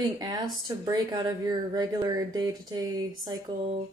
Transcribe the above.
Being asked to break out of your regular day-to-day cycle.